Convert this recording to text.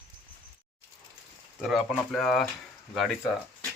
तर आपण आपल्या गाडीचा.